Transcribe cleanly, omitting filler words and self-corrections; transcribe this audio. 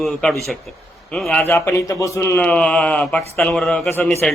काढू शकतं. आज आपण इथं बसून पाकिस्तानवर कसं मिसाईल.